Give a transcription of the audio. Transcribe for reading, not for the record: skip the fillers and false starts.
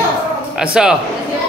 ଆସ।